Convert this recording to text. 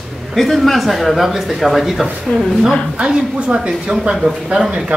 Este es más agradable, este caballito. No, ¿alguien puso atención cuando quitaron el caballito?